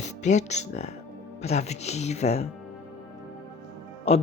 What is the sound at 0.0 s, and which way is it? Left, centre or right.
Speech, left.